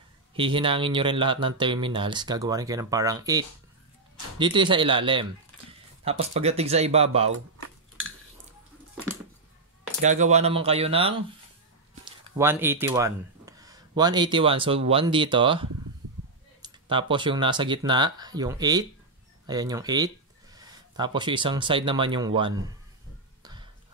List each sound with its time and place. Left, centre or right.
0.3 s speech: centre
10.0 s speech: centre
12.4 s speech: centre
23.4 s a sound: centre